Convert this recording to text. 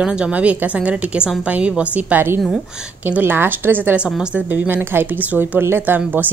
ଜଣ ଜମା ବି ଏକା ସାଙ୍ଗରେ ଟିକେ ସମୟ ପାଇଁ ବି ବସି ପାରିନୁ। କିନ୍ତୁ ଲାଷ୍ଟରେ ଯେତେବେଳେ ସମସ୍ତେ ବେବିମାନେ ଖାଇ ପିଇକି ଶୋଇପଡ଼ିଲେ, ତ ଆମେ ବସି।